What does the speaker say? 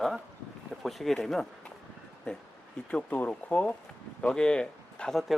보시게 되면 네, 이쪽도 그렇고 여기에 5대가.